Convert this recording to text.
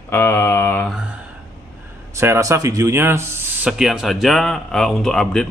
Saya rasa videonya sekian saja untuk update.